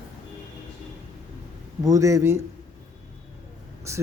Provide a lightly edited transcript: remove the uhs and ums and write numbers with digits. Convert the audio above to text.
Bhudevi.